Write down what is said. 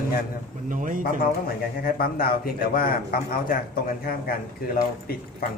กันครับ มันน้อย ปั๊มเอาก็เหมือนกันคล้ายๆปั๊ม down เพียงแต่ว่าปั๊มเอาจะตรงกันข้ามกัน คือเราปิดฝั่ง